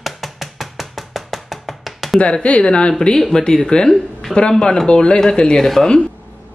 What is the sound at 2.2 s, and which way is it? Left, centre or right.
Speech, left.